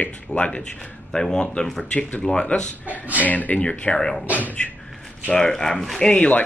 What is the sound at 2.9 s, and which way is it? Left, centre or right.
Speech, right.